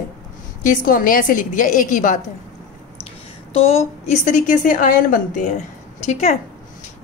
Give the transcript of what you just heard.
कि इसको हमने ऐसे लिख दिया, एक ही बात है। तो इस तरीके से आयन बनते हैं, ठीक है।